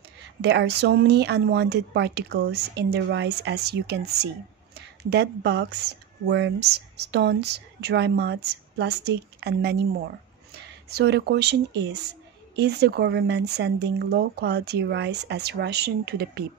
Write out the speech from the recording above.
There are so many unwanted particles in the rice, as you can see. Dead bugs, worms, stones, dry muds, plastic, and many more. So the question is, is the government sending low quality rice as ration to the people?